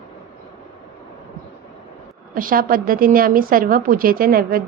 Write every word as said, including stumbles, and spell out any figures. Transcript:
अशा पद्धतीने आम्ही सर्व पूजेचे नैवेद्य.